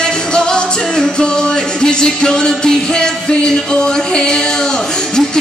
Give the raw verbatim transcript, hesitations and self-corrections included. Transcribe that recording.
Altar boy, is it gonna be heaven or hell? You can